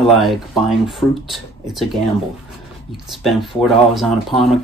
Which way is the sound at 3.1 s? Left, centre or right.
Centre.